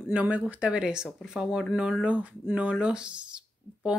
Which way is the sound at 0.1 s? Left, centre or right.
Right.